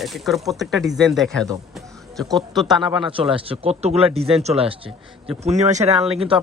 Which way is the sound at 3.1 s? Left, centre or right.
Centre.